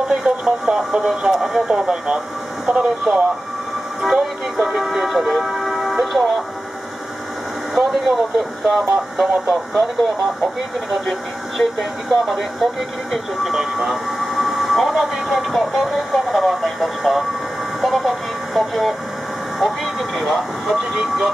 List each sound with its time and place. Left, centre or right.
0.1 s speech: centre
4.0 s speech: centre
7.7 s speech: centre
9.5 s speech: centre
17.7 s a sound: centre
19.6 s speech: centre